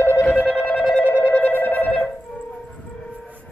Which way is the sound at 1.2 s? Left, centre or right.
Left.